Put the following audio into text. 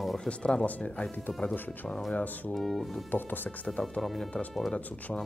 Orchestra. Vlastne aj títo predošlí členovia sú tohto sexteta, o ktorom idem teraz povedať, sú členom.